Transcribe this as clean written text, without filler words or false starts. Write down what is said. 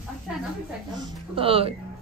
अच्छा है ना फिर सेटअप?